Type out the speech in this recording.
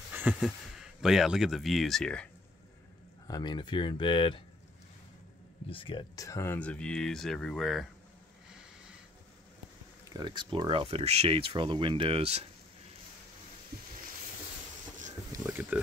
But yeah, look at the views here. I mean, if you're in bed, you just got tons of views everywhere. Got Explorer Outfitter shades for all the windows. Look at the